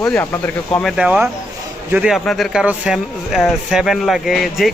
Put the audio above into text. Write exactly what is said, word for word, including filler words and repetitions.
যে আপনাদেরকে কমে দেওয়া। যদি আপনাদের কারো সেম সেভেন লাগে যে।